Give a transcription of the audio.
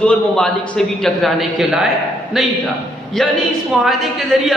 ममालिक से भी टकराने के लायक नहीं था। यानी इस मुआहदे के ज़रिए।